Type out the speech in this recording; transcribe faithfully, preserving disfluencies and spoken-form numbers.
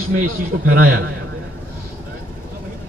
में इस चीज को फहराया।